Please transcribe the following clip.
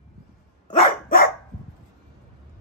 (no speech)